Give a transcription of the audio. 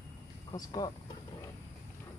かすか。